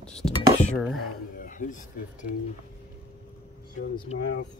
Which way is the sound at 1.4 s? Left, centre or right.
Left.